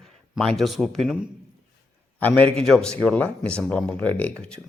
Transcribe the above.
Manchow സൂപ്പിനും American ചോപ്സിക്കുള്ള മിശ്രിതം നമ്മൾ റെഡിയാക്കി വെച്ചു.